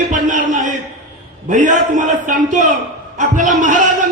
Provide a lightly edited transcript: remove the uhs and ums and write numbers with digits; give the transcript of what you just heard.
पडणार नाहीत. भैया, तुम्हाला सांगतो, आपल्याला महाराजांनी.